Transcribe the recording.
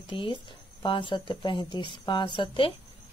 30, 5 7 35, 5 7।